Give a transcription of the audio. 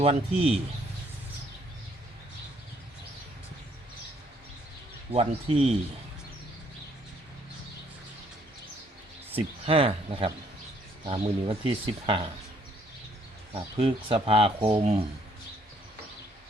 วันที่ 15นะครับ มื้อนี้วันที่ 15พฤษภาคม